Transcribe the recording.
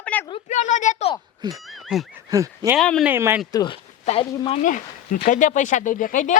આપણે એક રૂપિયો ન દેતો. એમ નહીં માનતું તારી માને. કહી દે, પૈસા દઈ દે, કહી દે.